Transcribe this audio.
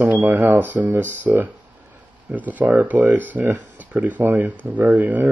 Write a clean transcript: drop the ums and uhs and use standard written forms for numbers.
Some of my house in this, there's the fireplace. Yeah, it's pretty funny. Very,